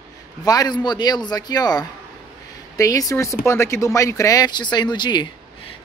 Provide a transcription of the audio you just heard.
Vários modelos aqui, ó. Tem esse urso panda aqui do Minecraft saindo de